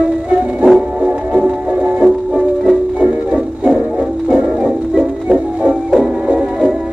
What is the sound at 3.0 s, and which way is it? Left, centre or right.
Music, right.